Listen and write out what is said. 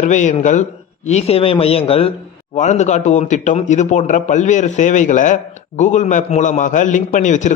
Survey எண்கள், இ சேவை மையங்கள், வாழ்ந்து காட்டுவோம் திட்டம், இது போன்ற பல்வேறு சேவைகளை கூகுள் மேப் மூலமாக லிங்க் பண்ணி வச்சிருக்காங்க.